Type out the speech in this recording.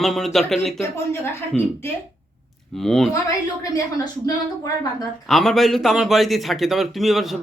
আমার মনের দরকার নেই তো। কোন জায়গায় হার কিপটে? মন। তোমার বাড়ির লোকরা আমি এখন শুকনো লঙ্কা পড়ার বাদ। আমার বাড়ির লোক তো আমার বাড়িতেই থাকে, তারপর তুমি আবার সব।